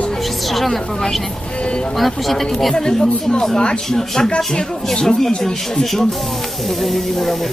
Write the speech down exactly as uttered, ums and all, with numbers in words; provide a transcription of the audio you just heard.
Przystrzyżone poważnie. Ona później takie Chcemy podsumować. Wakacje również rozpoczęliśmy.